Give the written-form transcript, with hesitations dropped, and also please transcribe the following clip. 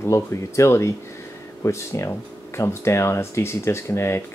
Local utility, which, you know, comes down as DC disconnect,